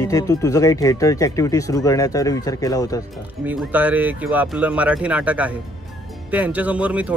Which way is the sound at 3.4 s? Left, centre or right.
Centre.